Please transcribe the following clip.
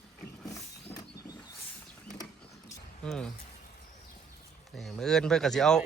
นี่มื้ออื่นเพิ่นก็สิเอา